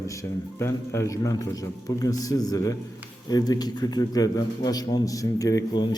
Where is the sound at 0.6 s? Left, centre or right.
Centre.